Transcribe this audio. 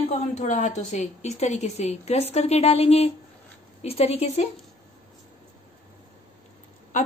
को हम थोड़ा हाथों से इस तरीके से क्रश करके डालेंगे, इस तरीके से। अब।